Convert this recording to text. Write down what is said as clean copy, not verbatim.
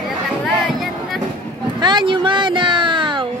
Hanyu manau.